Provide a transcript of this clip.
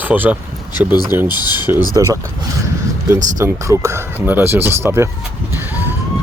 Otworzę, żeby zdjąć zderzak, więc ten próg na razie zostawię.